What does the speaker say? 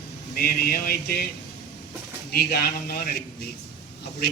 నేను ఏమైతే నీకు ఆనందం అని అడిగింది. అప్పుడు.